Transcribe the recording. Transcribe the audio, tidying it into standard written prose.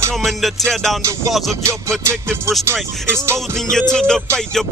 Coming to tear down the walls of your protective restraint, exposing you to the fate. Your